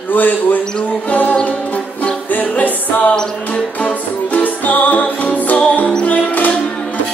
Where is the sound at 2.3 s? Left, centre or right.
Left.